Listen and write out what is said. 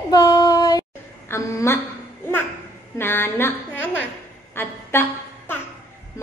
Bye. అమ్మ, నాన్న, అత్త.